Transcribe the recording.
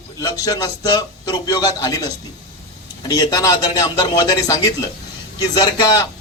लक्ष नसतं तर उपयोगात आली नसती. आणि येताना आदरणीय आमदार महोदयांनी सांगितलं की जर का